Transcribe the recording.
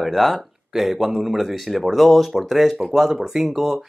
¿Verdad? Cuando un número es divisible por 2, por 3, por 4, por 5.